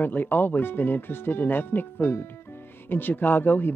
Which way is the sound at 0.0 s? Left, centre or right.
Left.